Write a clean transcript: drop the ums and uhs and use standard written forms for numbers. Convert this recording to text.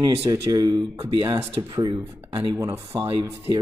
CertU could be asked to prove any one of five